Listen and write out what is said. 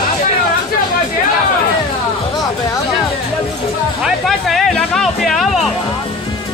来，歹势，来较后壁好无？